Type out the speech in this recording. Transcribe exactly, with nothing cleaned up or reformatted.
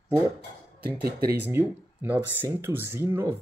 Por trinta e três mil novecentos e noventa.